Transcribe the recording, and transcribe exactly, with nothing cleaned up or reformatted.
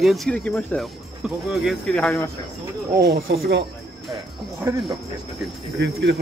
原付で来ましたよ。僕原付で入りましたよ。おお、さすが。ここ入れんだっけ？原付で。